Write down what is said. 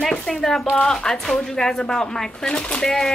Next thing that I bought, I told you guys about my clinical bag.